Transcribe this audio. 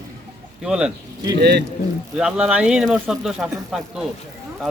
কি বলেন? যদি আল্লাহর আইন এবং সত্য শাসন থাকতো।